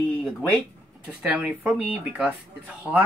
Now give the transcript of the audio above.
A great testimony for me because it's hard.